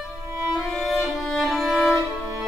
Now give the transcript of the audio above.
(no speech)